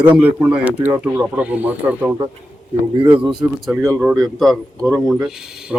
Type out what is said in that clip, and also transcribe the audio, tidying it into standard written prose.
లేకుండా ఎంపీ గారితో కూడా అప్పుడప్పుడు మాట్లాడుతూ ఉంటా. మీరే చూసి చలిగల రోడ్డు ఎంత ఘోరంగా ఉండే.